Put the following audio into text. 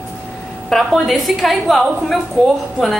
Pra poder ficar igual com o meu corpo, né?